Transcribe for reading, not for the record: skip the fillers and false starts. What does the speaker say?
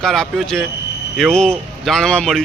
આપ્યો છે એવું જાણવા મળ્યું.